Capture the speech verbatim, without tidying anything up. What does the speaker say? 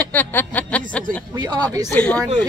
Easily. We obviously aren't.